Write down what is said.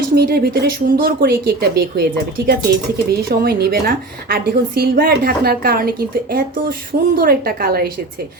মিনিটের ভিতরে সুন্দর করে এই কেকটা বেক হয়ে যাবে, ঠিক আছে? এর থেকে বেশি সময় নেবে না। আর দেখুন সিলভার ঢাকনার কারণে কিন্তু এত সুন্দর একটা কালার এসেছে।